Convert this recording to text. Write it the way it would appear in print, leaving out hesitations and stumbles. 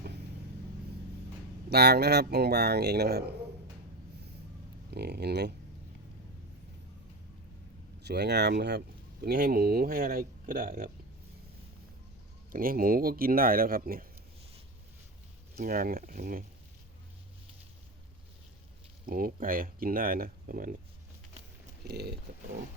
บางนะครับบางๆเองนะครับ นี่เห็นไหม สวยงามนะครับ ตัวนี้ให้หมูให้อะไรก็ได้ครับ ตัวนี้หมูก็กินได้แล้วครับเนี่ย งานเนี่ยเห็นไหม หมูไก่กินได้นะประมาณนี้ โอเคครับผม